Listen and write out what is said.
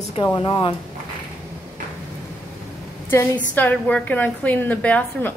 What's going on? Denny started working on cleaning the bathroom, it